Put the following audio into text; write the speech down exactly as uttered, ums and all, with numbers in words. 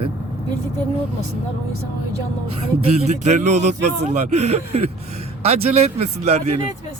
Bildiklerini unutmasınlar. O insan o heyecanla, o panikle Bildiklerini unutmasınlar. Acele etmesinler diyelim. Acele etmesinler.